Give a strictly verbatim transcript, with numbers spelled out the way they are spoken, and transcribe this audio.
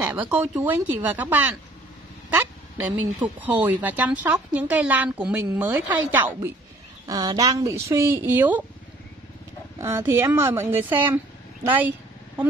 Sẻ với cô chú anh chị và các bạn cách để mình phục hồi và chăm sóc những cây lan của mình mới thay chậu bị à, đang bị suy yếu. À, thì em mời mọi người xem đây. Hôm